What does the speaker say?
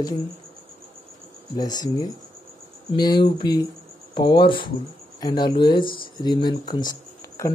Blessing. May you be powerful and always remain.